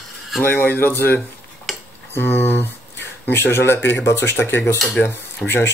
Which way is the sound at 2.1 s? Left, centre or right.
Left.